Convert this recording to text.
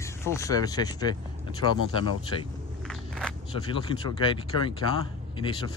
Full service history and 12-month MOT. So if you're looking to upgrade your current car, you need some